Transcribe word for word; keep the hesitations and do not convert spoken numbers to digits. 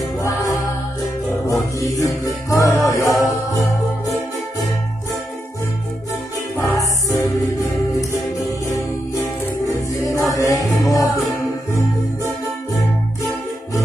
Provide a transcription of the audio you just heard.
はもう気づく頃よ。まっすぐにの伝言。